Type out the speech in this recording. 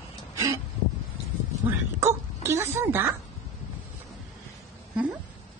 ほら、行こう。気が済んだ？うん？